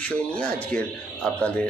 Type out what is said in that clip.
বিষয় নিয়ে আজকের আপনাদের।